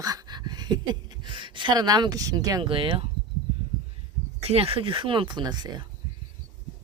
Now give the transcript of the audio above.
살아남은 게 신기한 거예요. 그냥 흙만 부놨어요.